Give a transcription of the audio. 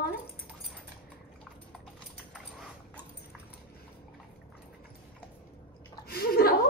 On it? No?